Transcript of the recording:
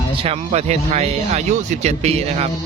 แชมป์ประเทศไทยอายุ 17 ปีนะครับ